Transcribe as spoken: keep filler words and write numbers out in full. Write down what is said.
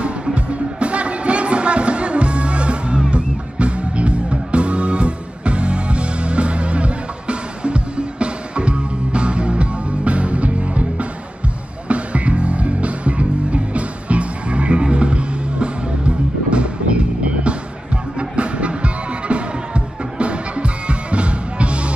You got any dancing left to do? This is it.